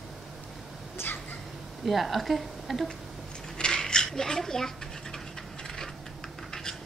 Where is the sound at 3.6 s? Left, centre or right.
Centre.